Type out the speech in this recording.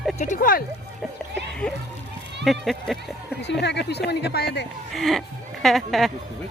চটি খোল। পিসুমশাইকে পিসুমণিকে পায়ে দে।